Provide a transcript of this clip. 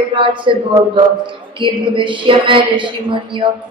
देवराज से बोल दो कि भविष्य में ऋषि मुनियों।